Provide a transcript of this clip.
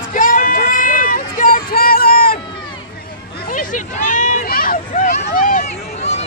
Let's go, Drew! Let's go, Tyler! Push it, Drew!